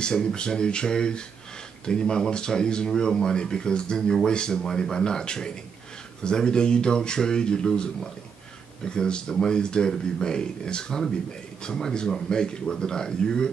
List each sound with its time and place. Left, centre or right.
0.0 s speech: centre